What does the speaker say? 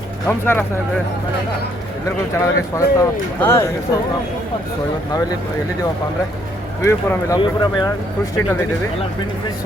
ನಮಸ್ಕಾರ ಸ್ನೇಹಿತರೆ, ಎಲ್ಲರಿಗೂ ಚಾನಲ್ಗೆ ಸ್ವಾಗತ. ಸೊ ಇವತ್ತು ನಾವೆಲ್ಲಿ ಎಲ್ಲಿದ್ದೀವಪ್ಪ ಅಂದರೆ ವಿವಿಪುರಂ ಇಲ್ಲ ಫುಡ್ ಸ್ಟ್ರೀಟಲ್ಲಿ ಇದ್ದೀವಿ.